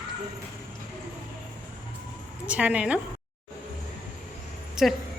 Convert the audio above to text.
छान आहे ना? चल.